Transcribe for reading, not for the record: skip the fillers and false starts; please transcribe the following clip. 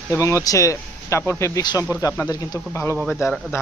এবং হচ্ছে কাপড় ফেব্রিক্স সম্পর্কে আপনাদের কিন্তু খুব ভালোভাবে।